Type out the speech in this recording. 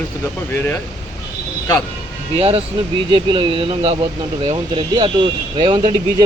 తప్ప వేరే కాదు. బీఆర్ఎస్ను బీజేపీలో విలీనం కాబోతున్నట్టు రేవంత్ రెడ్డి, అటు రేవంత్ రెడ్డి బీజేపీ.